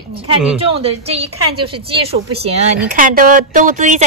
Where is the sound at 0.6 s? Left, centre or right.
Centre.